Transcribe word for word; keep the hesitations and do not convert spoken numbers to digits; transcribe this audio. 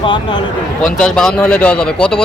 পঞ্চাশ বাহান্ন হলে দেওয়া যাবে। কত?